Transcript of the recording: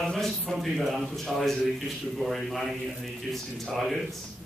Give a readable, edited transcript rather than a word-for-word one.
The most important thing about Uncle Charlie is that he gives Grigori money and he gives him targets.